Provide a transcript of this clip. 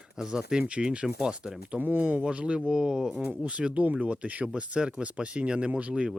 За тим чи іншим пастирем. Тому важливо усвідомлювати, що без церкви спасіння неможливе.